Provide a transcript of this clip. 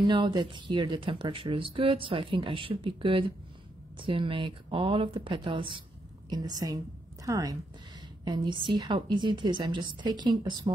Know that here the temperature is good, so I think I should be good to make all of the petals in the same time. And you see how easy it is. I'm just taking a small